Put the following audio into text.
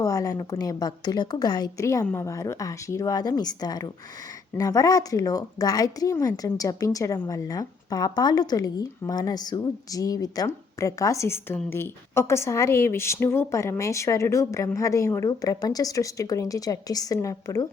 కోవాలనుకునే భక్తులకు గాయత్రి అమ్మవారు ఆశీర్వాదం ఇస్తారు. నవరాత్రిలో గాయత్రి మంత్రం జపించడం వల్ల పాపాలు తొలగి మనసు, జీవితం ప్రకాశిస్తుంది. ఒకసారి విష్ణువు, పరమేశ్వరుడు, బ్రహ్మదేవుడు ప్రపంచ సృష్టి గురించి చర్చిస్తున్నప్పుడు.